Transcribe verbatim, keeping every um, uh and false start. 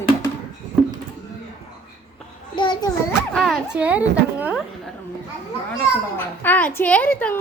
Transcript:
ஆ சரி தங்கம். ஆ சரி தங்கம்.